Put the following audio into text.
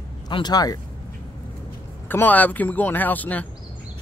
I'm tired. Come on, Ivy, can we go in the house now?